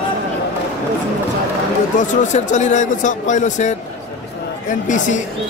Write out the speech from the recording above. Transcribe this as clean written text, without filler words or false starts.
यो दोस्रो सेट चलिरहेको छ। पहिलो सेट एनपिसी।